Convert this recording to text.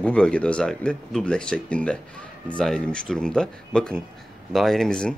Bu bölgede özellikle dubleks şeklinde dizayn edilmiş durumda. Bakın dairemizin